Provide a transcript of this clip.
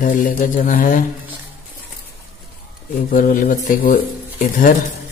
इधर लेकर जाना है, ऊपर वाले पत्ते को इधर।